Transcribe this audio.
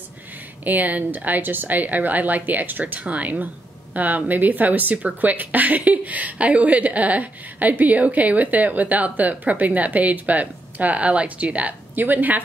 And I like the extra time. Maybe if I was super quick, I'd be okay with it without the prepping that page, but I like to do that. You wouldn't have